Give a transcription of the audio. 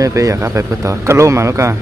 Bây giờ các bạn bắt đầu cái lô mà nó cả.